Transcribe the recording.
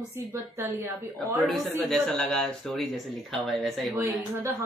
मुसीबत टल गया। अभी और प्रोड्यूसर को जैसा लगा, स्टोरी जैसे लिखा हुआ है वैसा ही होना है। मतलब।